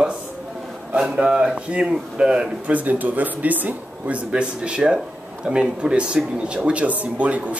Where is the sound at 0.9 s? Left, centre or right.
Centre.